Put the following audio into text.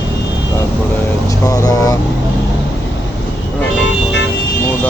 তারপরে ছড়া, তারপরে মূলা।